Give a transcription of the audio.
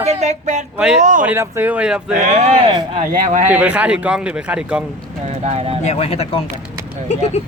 เจ็ดแบกแปด วันนี้รับซื้อวันนี้รับซื้อ เอออ่ะแยกไว้ ถือเป็นค่าถือกล้องถือเป็นค่าถือกล้อง เออได้ได้ แยกไว้ให้ตากล้องไป เออแยก